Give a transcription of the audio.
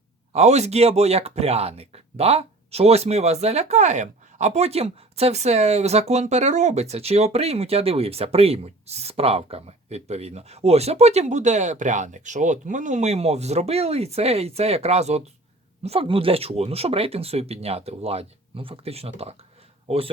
А ось Гебо як пряник. Да? Що ось ми вас залякаємо, а потім це все закон переробиться. Чи його приймуть, я дивився, приймуть з справками, відповідно. Ось, а потім буде пряник, що от ми, ну, ми, мов, зробили, і це якраз от. Ну, факт, ну для чого? Ну, щоб рейтинг свій підняти владі. Ну, фактично так. Ось.